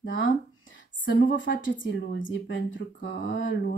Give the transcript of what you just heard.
Da? Să nu vă faceți iluzii, pentru că